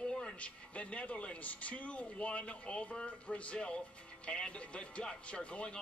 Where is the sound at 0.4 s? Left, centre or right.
Left.